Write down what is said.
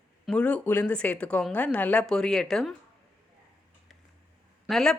முழு உளுந்து சேர்த்துக்கோங்க. நல்லா பொரியட்டும். நல்லா.